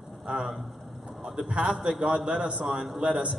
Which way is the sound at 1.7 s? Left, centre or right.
Centre.